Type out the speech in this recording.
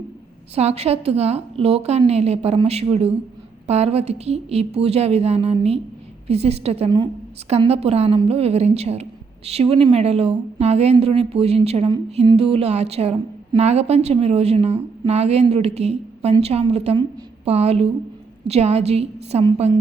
సాక్షాత్తుగా లోకాన్నేలే పరమశివుడు పార్వతికి ఈ పూజా విధానాన్ని, విశిష్టతను స్కంద పురాణంలో వివరించారు. శివుని మెడలో నాగేంద్రుని పూజించడం హిందువుల ఆచారం. నాగపంచమి రోజున నాగేంద్రుడికి పంచామృతం, పాలు, జాజి, సంపంగి.